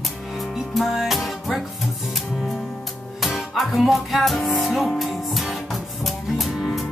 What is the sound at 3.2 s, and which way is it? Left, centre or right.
Music, centre.